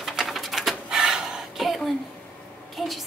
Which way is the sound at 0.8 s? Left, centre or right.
Centre.